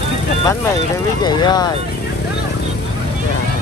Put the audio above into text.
Bánh mì đây quý vị ơi.